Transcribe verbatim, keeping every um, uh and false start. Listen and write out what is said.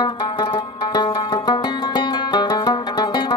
(no speech)